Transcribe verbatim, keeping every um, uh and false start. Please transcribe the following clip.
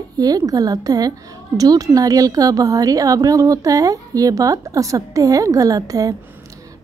ये गलत है। जूट नारियल का बाहरी आवरण होता है, ये बात असत्य है, गलत है।